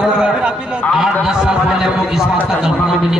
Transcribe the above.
8-10 साल पहले हम लोग इस बात का कल्पना भी नहीं।